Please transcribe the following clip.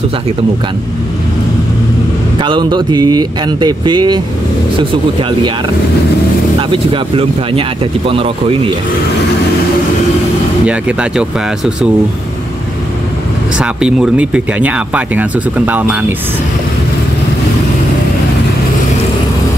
Susah ditemukan. Kalau untuk di NTB susu kuda liar, tapi juga belum banyak ada di Ponorogo ini ya. Ya, kita coba susu sapi murni, bedanya apa dengan susu kental manis.